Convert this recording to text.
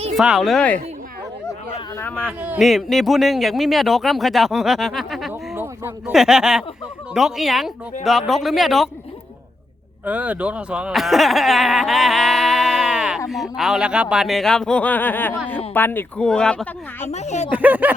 ฝ้าวเลย นี่ผู้หนึงอยากมีเมียดกน้ำเขาเจ้า ดกดกดกดก ดกอีหยังดอกดกหรือเมียดก เออดกทั้งสองนะ เอาละครับปันนี่ครับ ปันอีกคู่ครับ เอามาเฮ็ด